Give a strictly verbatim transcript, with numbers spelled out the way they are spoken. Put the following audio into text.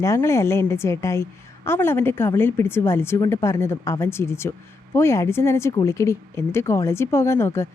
പൊന്നാങ്ങളെയല്ലേ എന്റെ ചേട്ടായി. അവൾ അവന്റെ കവളിൽ പിടിച്ച് വലിച്ചുകൊണ്ട് പറഞ്ഞതും അവൻ ചിരിച്ചു. പോയി അടിച്ചു നനച്ച് കുളിക്കടി, എന്നിട്ട് കോളേജിൽ പോകാൻ നോക്ക്.